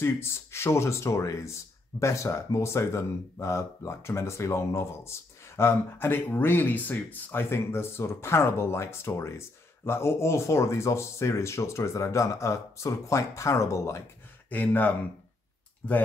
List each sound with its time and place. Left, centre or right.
0.0 s speech: left
14.5 s speech: left